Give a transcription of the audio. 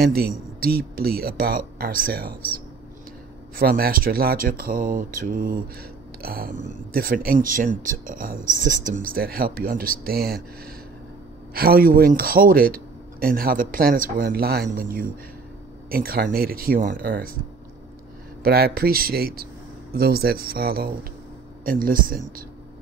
Deeply about ourselves, from astrological to different ancient systems that help you understand how you were encoded and how the planets were in line when you incarnated here on Earth. But I appreciate those that followed and listened.